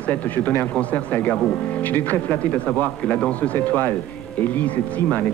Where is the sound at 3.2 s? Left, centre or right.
Left.